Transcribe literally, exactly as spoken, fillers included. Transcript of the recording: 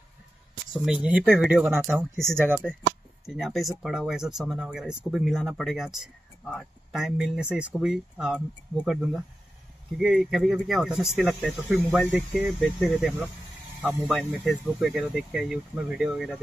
सो मैं यहीं पे वीडियो बनाता हूँ इसी जगह पे। तो यहाँ पे सब पड़ा हुआ है सब सामान वगैरह, इसको भी मिलाना पड़ेगा आज। टाइम मिलने से इसको भी आ, वो कर दूंगा, क्योंकि कभी कभी क्या होता है सुस्ती लगता है तो फिर मोबाइल देख के बैठते रहते हैं हम लोग। आप मोबाइल में फेसबुक वगैरह देख के, यूट्यूब में वीडियो वगैरह देख।